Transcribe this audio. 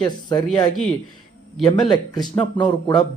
ಸರಿಯಾಗಿ MLA ಕೃಷ್ಣಪ್ಪನವರು ಕೂಡ.